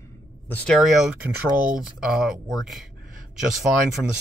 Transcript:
The stereo controls work just fine from the